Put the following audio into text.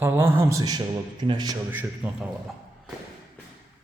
Otaqların hamısı işıqlıdır. Günəş işığı düşür bütün otaqlara.